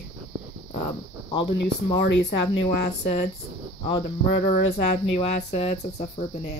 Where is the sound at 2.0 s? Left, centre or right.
Left.